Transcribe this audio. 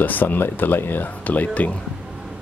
The sunlight, the light, yeah, the lighting.